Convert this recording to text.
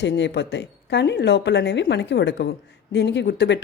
Change అయిపోతాయి, కానీ లోపల అనేవి మనకి ఉడకవు. దీనికి గుర్తుపెట్టు.